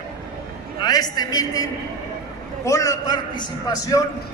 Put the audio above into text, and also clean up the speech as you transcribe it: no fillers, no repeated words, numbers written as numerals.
A este mitin con la participación.